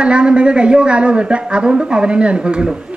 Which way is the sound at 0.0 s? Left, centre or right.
Right.